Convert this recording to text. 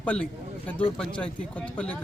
Pedduru panchayat Kothapalli.